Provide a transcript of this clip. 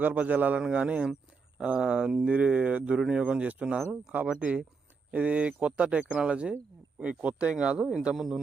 భూగర్భ జలాలను కానీ దుర్వినియోగం చేస్తున్నారు. కాబట్టి ఇది కొత్త టెక్నాలజీ, కొత్త ఏం కాదు, ఇంతకుముందు.